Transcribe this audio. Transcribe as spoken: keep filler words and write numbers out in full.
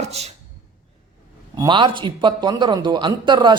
March March ಇಪ್ಪತ್ತೊಂದರಂದು ಅಂತಾರಾಷ್ಟ್ರೀಯ.